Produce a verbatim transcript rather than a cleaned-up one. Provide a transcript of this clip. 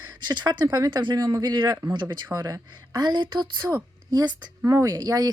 Przy czwartym pamiętam, że mi mówili, że może być chory. Ale to co? Jest moje. Ja je